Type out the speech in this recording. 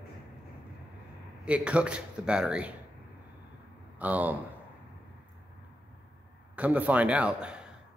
It cooked the battery. Come to find out,